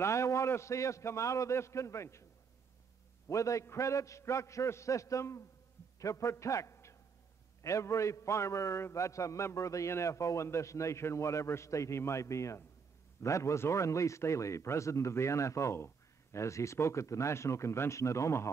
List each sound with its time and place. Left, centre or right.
0.0 s a man's voice: left
3.3 s a man's voice: left